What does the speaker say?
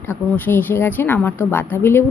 ঠাকুরমশাই এসে গেছেন। আমার তো বাতাবি লেবু।